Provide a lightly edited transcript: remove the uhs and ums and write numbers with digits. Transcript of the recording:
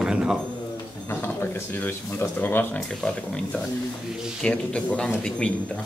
No. No, perché se dovessi montare sta roba qua sono anche fate cominciare. Che è tutto il programma di quinta.